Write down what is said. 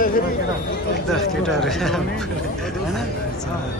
केटाहरू।